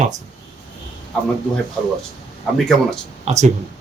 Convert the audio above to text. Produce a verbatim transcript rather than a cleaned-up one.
আছেন? আপনার তো ভাই ভালো আছে, আপনি কেমন আছেন? আছি ভালো।